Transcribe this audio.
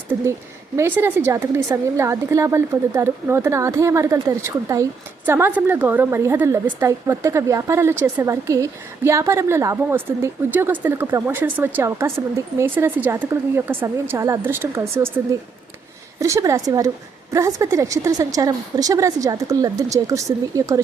మేషరాశి జాతకులు ఈ సమయంలో ఆర్థిక లాభాలు పొందుతారు. నూతన ఆదాయ మార్గాలు తెరుచుకుంటాయి. సమాజంలో గౌరవ మర్యాదలు లభిస్తాయి. వర్తక వ్యాపారాలు చేసేవారికి వ్యాపారంలో లాభం వస్తుంది. ఉద్యోగస్తులకు ప్రమోషన్స్ వచ్చే అవకాశం ఉంది. మేషరాశి జాతకులకు ఈ యొక్క సమయం చాలా అదృష్టం కలిసి వస్తుంది. వృషభ రాశి వారు. బృహస్పతి నక్షత్ర సంచారం వృషభ రాశి జాతకులు లబ్ధిని చేకూరుస్తుంది. ఈ యొక్క